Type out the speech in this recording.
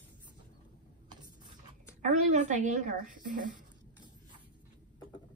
I really want that Gengar.